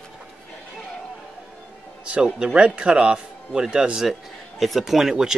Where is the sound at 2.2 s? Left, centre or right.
Centre.